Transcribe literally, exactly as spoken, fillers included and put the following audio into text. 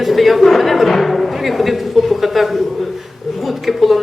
Стояв там мене вербував, другий ходив тут по хатах, будки поламав.